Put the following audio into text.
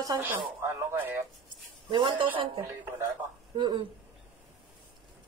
Ka. So, ano kaya? May 1,000 ka. Libo na ako. Mm.